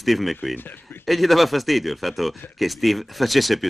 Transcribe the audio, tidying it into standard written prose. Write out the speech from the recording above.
Steve McQueen. E gli dava fastidio il fatto che Steve facesse più